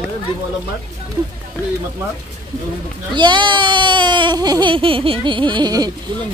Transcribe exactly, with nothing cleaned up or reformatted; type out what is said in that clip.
Hindi mo alam, Mark? Si Matmat? Yung humbok niya? Yay! Ko lang.